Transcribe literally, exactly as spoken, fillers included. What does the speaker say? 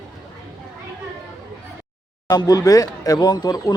নাম বলবে এবং তোমার।